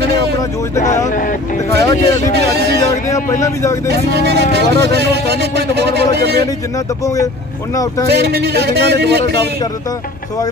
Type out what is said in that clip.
نے اپنا جوش دکھایا کہ اسیں وی اج وی جاگدے ہاں، پہلاں وی جاگدے سی۔ دوبارہ سانوں کوئی دباؤن والا جمیا نہیں، جنا دبو گے اونا اٹھاں گے۔ ایہہ سنگھاں نے دوبارہ ثابت کر دتا۔ سواگت۔